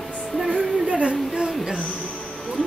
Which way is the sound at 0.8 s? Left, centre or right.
Right.